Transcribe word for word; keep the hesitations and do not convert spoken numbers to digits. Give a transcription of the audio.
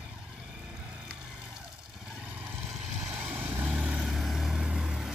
(no speech)